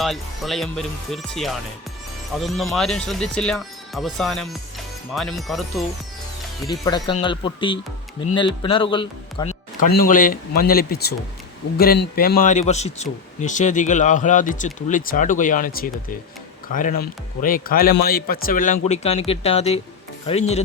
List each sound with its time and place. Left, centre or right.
0.0 s speech: centre
6.7 s speech: centre